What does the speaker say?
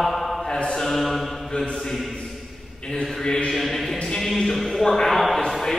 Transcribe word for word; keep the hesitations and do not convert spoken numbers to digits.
Has sown good seeds in his creation and continues to pour out his favor.